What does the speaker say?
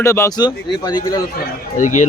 Box? ఇది 10 కిలోలు వస్తుంది. 10 కిలో.